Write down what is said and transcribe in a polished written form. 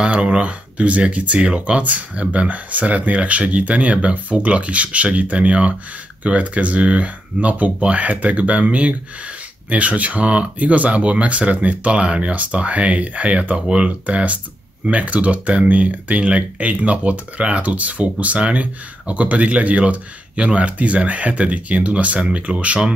3-ra tűzél ki célokat, ebben szeretnélek segíteni, ebben foglak is segíteni a következő napokban, hetekben még, és hogyha igazából meg szeretnéd találni azt a helyet, ahol te ezt meg tudod tenni, tényleg egy napot rá tudsz fókuszálni, akkor pedig legyél ott január 17-én Dunaszentmiklóson.